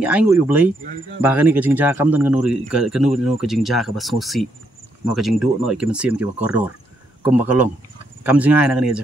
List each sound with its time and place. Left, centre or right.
0.0 s speech: centre